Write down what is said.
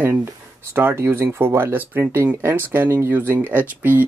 And start using for wireless printing and scanning using HP